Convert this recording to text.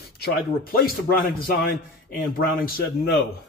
Tried to replace the Browning design, and Browning said no.